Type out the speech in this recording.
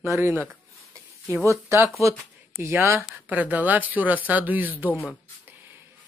На рынок. И вот так вот я продала всю рассаду из дома.